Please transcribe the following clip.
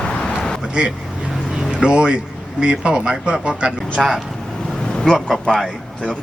ประเทศ โดยมีเป้าหมายเพื่อป้องกันชาติ ร่วมกับฝ่ายเสริม